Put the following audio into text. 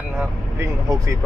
ครับวิ่ง 60